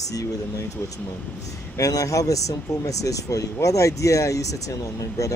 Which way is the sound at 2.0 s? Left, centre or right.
Left.